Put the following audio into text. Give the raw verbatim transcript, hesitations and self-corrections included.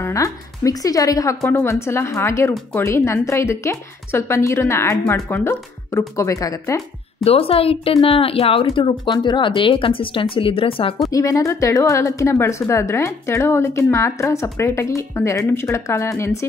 Mixie ಜಾರಿಗೆ ಹಾಕ್ಕೊಂಡು ಒಂದ್ಸಲ ಹಾಗೆ ರುಬ್ಕೊಳ್ಳಿ. ನಂತರ ಇದಕ್ಕೆ ಸ್ವಲ್ಪ ನೀರನ್ನು ಆ್ಯಡ್ ಮಾಡಿಕೊಂಡು ರುಬ್ಕೋಬೇಕಾಗತ್ತೆ. ದೋಸೆ ಹಿಟ್ಟನ್ನು ಯಾವ ರೀತಿ ರುಬ್ಕೊತೀರೋ ಅದೇ ಕನ್ಸಿಸ್ಟೆನ್ಸಿಲಿದ್ದರೆ ಸಾಕು. ನೀವೇನಾದರೂ ತೆಳು ಅವಲಕ್ಕಿನ ಬಳಸೋದಾದರೆ ತೆಳು ಅವಲಕ್ಕಿನ ಮಾತ್ರ ಸಪ್ರೇಟಾಗಿ ಒಂದು ಎರಡು ನಿಮಿಷಗಳ ಕಾಲ ನೆನೆಸಿ.